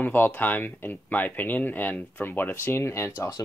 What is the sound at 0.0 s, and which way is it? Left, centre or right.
Speech, left.